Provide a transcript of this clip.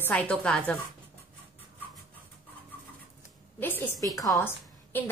Cytoplasm. This is because in